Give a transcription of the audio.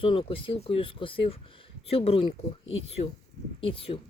Газонокосілкою скосив цю бруньку і цю, і цю.